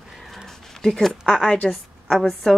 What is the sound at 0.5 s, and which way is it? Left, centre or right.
A woman's voice, centre.